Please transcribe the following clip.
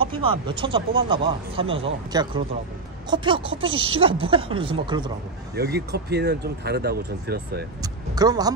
커피만 몇천 잔 뽑았나봐, 사면서. 걔가 그러더라고. 커피가 커피지 씨발 뭐야 하면서 막 그러더라고. 여기 커피는 좀 다르다고 전 들었어요. 그럼.